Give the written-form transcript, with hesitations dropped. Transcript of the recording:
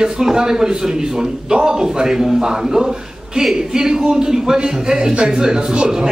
Ascoltare quali sono i bisogni. Dopo faremo un bando che tiene conto di qual è il prezzo dell'ascolto.